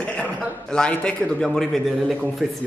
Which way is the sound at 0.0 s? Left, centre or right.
Centre.